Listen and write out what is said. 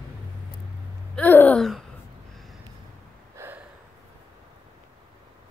Ugh.